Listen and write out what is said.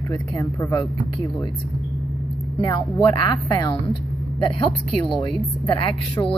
With can provoke keloids. Now, what I found that helps keloids, that actually